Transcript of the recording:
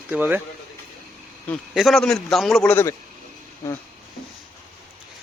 দেখতে পাবে। এসো না, তুমি দামগুলো বলে দেবে। হুম।